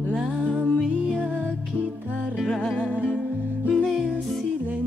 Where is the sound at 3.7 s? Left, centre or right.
Centre.